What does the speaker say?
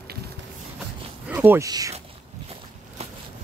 Ой.